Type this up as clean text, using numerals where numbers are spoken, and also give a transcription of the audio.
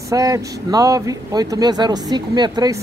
7 98605 63.